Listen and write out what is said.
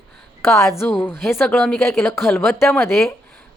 काजू हे सगळं मी काय केलं, खलबत्त्यामध्ये.